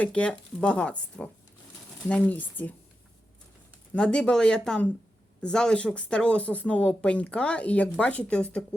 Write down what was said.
Таке багатство на місці. Надибала я там залишок старого соснового пенька, і, як бачите, ось таку.